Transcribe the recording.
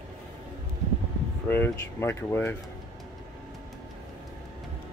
Fridge, microwave.